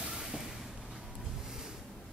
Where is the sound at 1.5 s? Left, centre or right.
Centre.